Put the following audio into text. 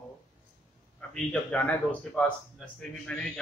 अभी जब जाना है दोस्त के पास, रास्ते में मैंने।